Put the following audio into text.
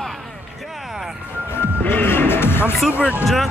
Yeah. I'm super drunk.